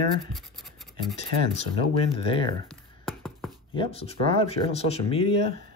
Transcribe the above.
And 10, so no wind there. Yep, subscribe, share on social media.